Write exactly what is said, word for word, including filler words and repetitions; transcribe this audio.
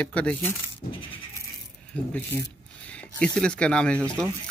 का देखिए देखिए इसीलिए इसका नाम है दोस्तों।